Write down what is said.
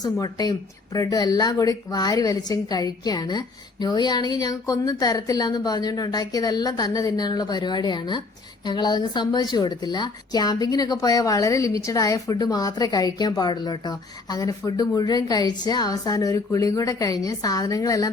മുട്ടയും ബ്രെഡും എല്ലാം കൂടി വാരി വലിച്ചങ്ങ് കഴിക്കുകയാണ്. നോയി ആണെങ്കിൽ ഞങ്ങൾക്കൊന്നും തരത്തില്ല എന്ന് പറഞ്ഞുകൊണ്ട് ഉണ്ടാക്കിയതെല്ലാം തന്നെ തിന്നാനുള്ള പരിപാടിയാണ്. ഞങ്ങളതങ്ങ് സമ്മതിച്ചു കൊടുത്തില്ല. ക്യാമ്പിങ്ങിനൊക്കെ പോയാൽ വളരെ ലിമിറ്റഡ് ആയ ഫുഡ് മാത്രമേ കഴിക്കാൻ പാടുള്ളൂ കേട്ടോ. അങ്ങനെ ഫുഡ് മുഴുവൻ കഴിച്ച് അവസാനം ഒരു കുളിയും കൂടെ കഴിഞ്ഞ് സാധനങ്ങളെല്ലാം.